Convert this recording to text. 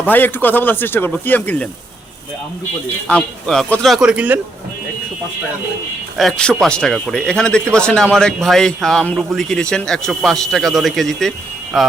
ভাই একটু কথা বলার চেষ্টা করবো, কি আম কিনলেন? কত টাকা করে কিনলেন? 105 টাকা করে। 105 টাকা করে। এখানে দেখতে পাচ্ছেন আমার এক ভাই আমরুপালি কিনেছেন 105 টাকা দরে কেজিতে।